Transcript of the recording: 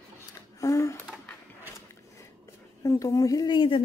아, 너무 힐링이 되는.